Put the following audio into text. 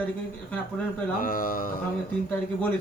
তারিখে এখানে অ্যাপয়েন্টমেন্ট পেলাম, তখন আমি 3 তারিখে বলেছি।